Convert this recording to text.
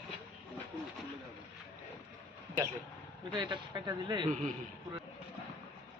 ঠিক আছে। এটা কেটে দিলে। হুম হুম হুম।